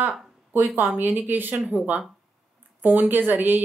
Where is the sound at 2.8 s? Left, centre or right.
Right.